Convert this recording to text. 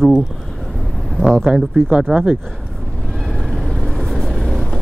Through kind of peak hour traffic.